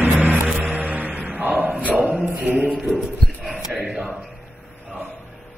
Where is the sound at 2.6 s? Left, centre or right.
Right.